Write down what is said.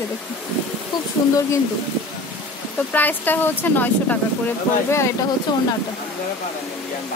দেখুন খুব সুন্দর কিন্তু। তো প্রাইসটা হচ্ছে 900 টাকা করে পড়বে। আর এটা হচ্ছে ওড়নাটা।